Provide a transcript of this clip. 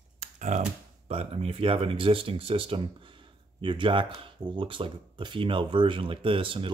But I mean, if you have an existing system, your jack looks like the female version like this, and